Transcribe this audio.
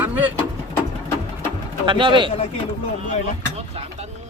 คันเนี้ยพี่ จระเข้ลูกโลกด้วยนะ รถ3 ตัน